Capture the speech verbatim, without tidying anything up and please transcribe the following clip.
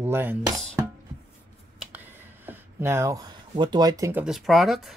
Lens. Now, what do I think of this product?